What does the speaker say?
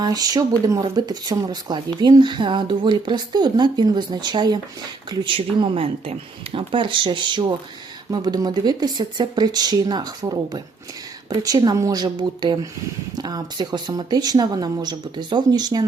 Що будемо робити в цьому розкладі? Він доволі простий, однак він визначає ключові моменти. Перше, що ми будемо дивитися, це причина хвороби. Причина може бути психосоматична, вона може бути зовнішня.